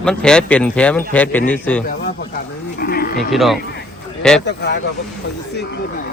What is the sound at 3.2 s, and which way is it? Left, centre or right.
Speech, centre.